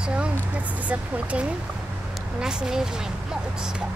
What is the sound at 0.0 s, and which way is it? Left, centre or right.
Vehicle, right.